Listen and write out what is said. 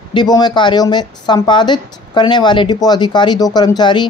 Depot में कार्यों में संपादित करने वाले डिपो अधिकारी, 2 कर्मचारी।